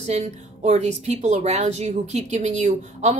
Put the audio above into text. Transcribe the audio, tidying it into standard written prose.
Or these people around you who keep giving you almost